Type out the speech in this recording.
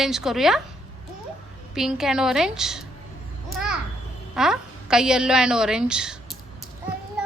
Orange करूया, pink and orange. हा का yellow and orange?